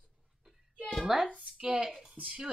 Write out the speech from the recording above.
Let's get to